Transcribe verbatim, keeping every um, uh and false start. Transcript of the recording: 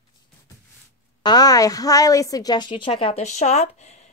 I highly suggest you check out this shop.